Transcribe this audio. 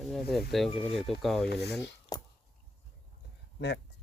มันเพิ่มเติมขึ้นมาจากตัวเก่าอยู่นี่มัน เนี่ย